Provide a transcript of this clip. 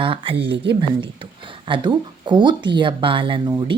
ಅಲ್ಲಿಗೆ ಬಂದಿತು. ಅದು ಕೋತಿಯ ಬಾಲ ನೋಡಿ.